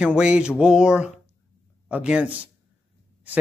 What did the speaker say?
Can wage war against,